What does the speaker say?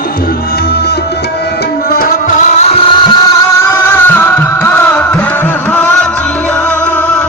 بابا آکھے حاجیاں۔